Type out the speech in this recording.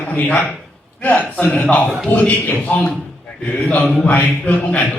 ทำนี้ครับ เพื่อเสนอต่อผู้ที่เกี่ยวข้อง หรือเรารู้ไว้เพื่อป้องกันตัว